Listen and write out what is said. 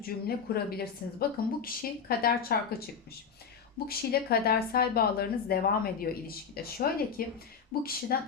Cümle kurabilirsiniz. Bakın bu kişi kader çarkı çıkmış. Bu kişiyle kadersel bağlarınız devam ediyor ilişkide. Şöyle ki bu kişiden